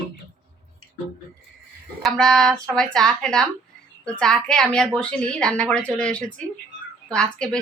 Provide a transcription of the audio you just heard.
আমরা সবাই চা খেলাম। তো চা খেয়ে আমি আর বসিনি, রান্নাঘরে চলে এসেছি। তো আজকে বেশ।